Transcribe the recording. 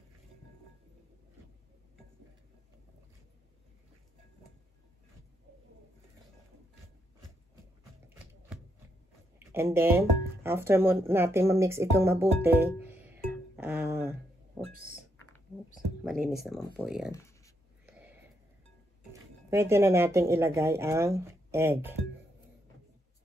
And then, after mo natin ma-mix itong mabuti, oops, malinis naman po yan. Pwede na natin ilagay ang egg.